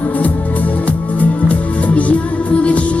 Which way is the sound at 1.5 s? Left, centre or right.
Left.